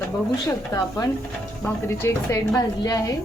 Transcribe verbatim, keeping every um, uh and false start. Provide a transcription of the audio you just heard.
बघू शकता आपण, भाकरीची एक साईड भाजली आहे.